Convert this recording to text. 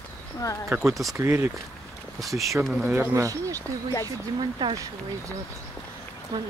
Какой-то скверик, посвященный, наверное... Ощущение, что его еще демонтаж его идет.